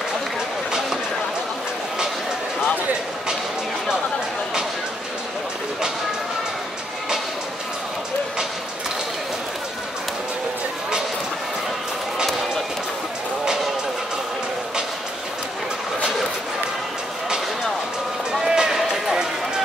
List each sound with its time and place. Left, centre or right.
18.3 s run: centre